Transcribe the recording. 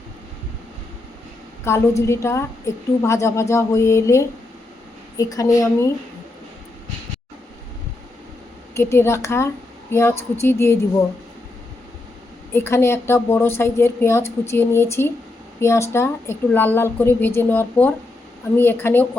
কালো জিরেটা একটু ভাজা ভাজা হয়ে এলে এখানে আমি কেটে রাখা পেঁয়াজ কুচি দিয়ে দিব। এখানে একটা বড় সাইজের পেঁয়াজ কুচিয়ে নিয়েছি। পেঁয়াজটা একটু লাল লাল করে ভেজে নেওয়ার পর আমি এখানে